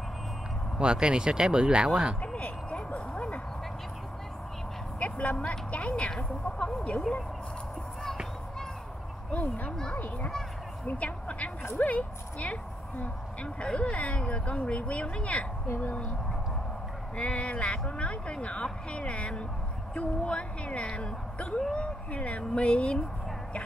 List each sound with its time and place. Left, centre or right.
0.7 s speech: centre
2.2 s vehicle: left
5.0 s vehicle: left
5.4 s speech: left
9.3 s a woman's voice: left
9.7 s speech: centre
9.9 s a woman's voice: left
17.2 s speech: left